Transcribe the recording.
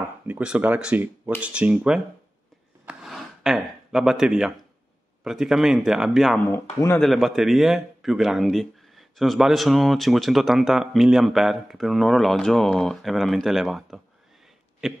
Di questo Galaxy Watch 5 è la batteria. Praticamente abbiamo una delle batterie più grandi, se non sbaglio sono 580 mAh, che per un orologio è veramente elevato. E